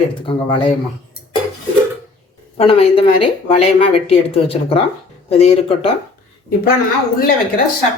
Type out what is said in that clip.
எடுத்துக்கோங்க வளையமாக. இப்போ நம்ம இந்த மாதிரி வளையமாக வெட்டி எடுத்து வச்சுருக்குறோம். இது இருக்கட்டும். இப்போ நம்ம உள்ளே வைக்கிற.